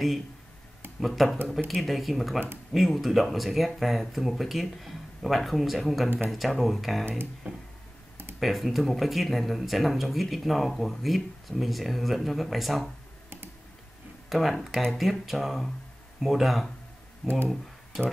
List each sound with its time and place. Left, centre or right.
1.0 s speech: centre
7.4 s a sound: right
8.4 s speech: centre
14.3 s speech: centre